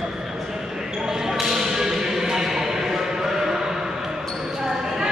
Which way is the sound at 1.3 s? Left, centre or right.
Centre.